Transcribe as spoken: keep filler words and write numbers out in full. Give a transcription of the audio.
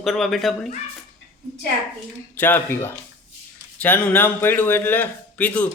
કરવા બેઠા બની? ચા પીવા. ચા પીવા. ચાનું નામ પડ્યું એટલે પીધું.